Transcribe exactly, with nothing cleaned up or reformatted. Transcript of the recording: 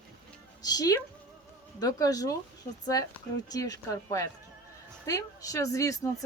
Чим докажу, що це круті шкарпетки? Тим, що, звісно, це.